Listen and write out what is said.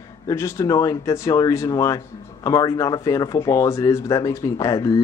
They're just annoying. That's the only reason why. I'm already not a fan of football as it is, but that makes me